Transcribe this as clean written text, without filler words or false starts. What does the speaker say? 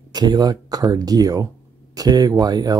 Kayla Cardillo, Kayla.